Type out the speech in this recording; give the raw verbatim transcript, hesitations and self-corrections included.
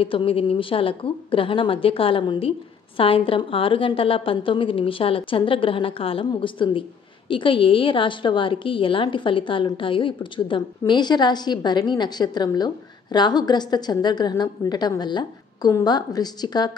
తొమ్మిది నిమిషాలకు గ్రహణ మధ్యకాలం ఉండి సాయంత్రం ఆరు గంటల పంతొమ్మిది నిమిషాల చంద్రగ్రహణ కాలం ముగుస్తుంది. ఇక ఏ ఏ రాశుల వారికి ఎలాంటి ఫలితాలుంటాయో ఇప్పుడు చూద్దాం. మేషరాశి భరణి నక్షత్రంలో రాహుగ్రస్త చంద్రగ్రహణం ఉండటం వల్ల కుంభ, వృశ్చిక,